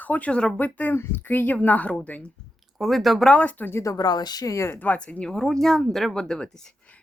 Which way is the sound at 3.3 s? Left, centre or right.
Left.